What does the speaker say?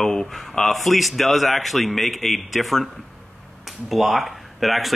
Fleece does actually make a different block that actually